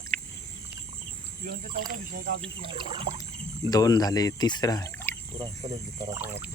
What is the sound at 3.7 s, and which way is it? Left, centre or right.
Speech, centre.